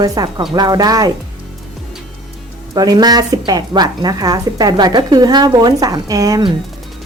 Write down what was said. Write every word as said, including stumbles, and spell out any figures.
รศัพท์ของเราได้ ปริมาตร สิบแปด วัตต์นะคะ สิบแปด วัตต์ก็คือ ห้า โวลต์ สาม แอมป์